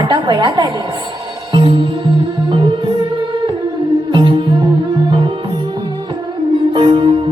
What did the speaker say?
आता वयात आलीस.